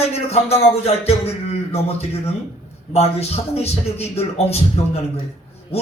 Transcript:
일을 감당하고자 할 때 우리를 넘어뜨리는 마귀 사단의 세력이 늘 엄습해 온다는 거예요.